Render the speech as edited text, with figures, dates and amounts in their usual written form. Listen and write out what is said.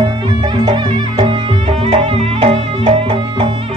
(no speech)